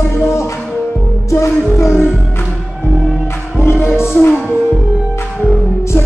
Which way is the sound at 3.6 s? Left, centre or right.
Left.